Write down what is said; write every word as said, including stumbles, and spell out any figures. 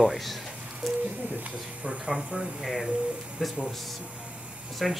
Choice. I think it's just for comfort, and this will essentially.